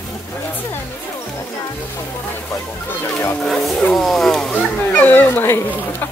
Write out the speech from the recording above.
Oh my.